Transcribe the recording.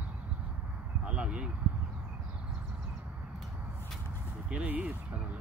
Jala bien. Se quiere ir, pero le